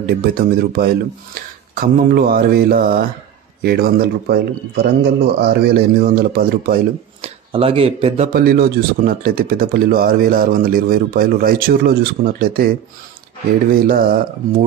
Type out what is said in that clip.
79 రూపాయలు, ఖమ్మంలో 6,700 రూపాయలు, వరంగల్లో 6,810 రూపాయలు. అలాగే పెద్దపల్లిలో చూసుకున్నట్లయితే పెద్దపల్లిలో 6,620 రూపాయలు, రాయచూరులో చూసుకున్నట్లయితే 7,300.